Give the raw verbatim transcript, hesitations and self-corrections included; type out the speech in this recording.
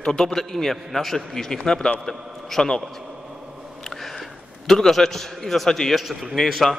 To dobre imię naszych bliźnich naprawdę szanować. Druga rzecz i w zasadzie jeszcze trudniejsza.